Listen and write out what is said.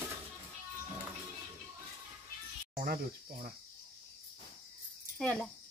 ପଣା ପିଉଛି, ପଣା। ହେଇଗଲା।